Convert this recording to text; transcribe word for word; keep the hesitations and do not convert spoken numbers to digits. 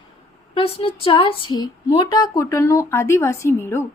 પ્રશ્ન ચાર છે, મોટા કોટલનો આદિવાસી મેળો.